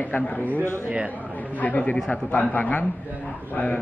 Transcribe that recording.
Kan terus. Itu jadi satu tantangan.